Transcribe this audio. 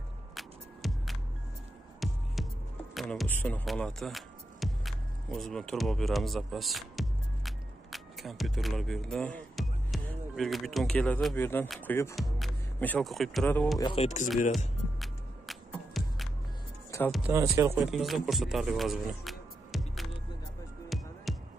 Mana bu ustini holati. O'zi bilan turib olib beramiz zapas. Kompyuterlar bu yerda. Bu yerga beton keladi, bu yerdan quyib, meshalka quyib turadi, u yoqqa yetkazib beradi. Kalitdan ichkari qo'yibmizda ko'rsatardik hozir buni.